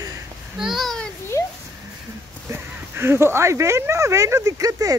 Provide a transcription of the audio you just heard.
Devam edeyim. Ay Bennu, Bennu dikkat et.